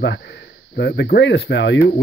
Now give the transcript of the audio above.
The greatest value,